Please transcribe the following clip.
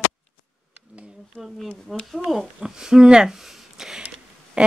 Στο libro σου. Ναι.